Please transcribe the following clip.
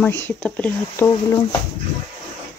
Мохито приготовлю.